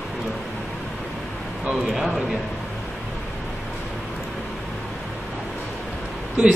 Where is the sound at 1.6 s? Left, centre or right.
Centre.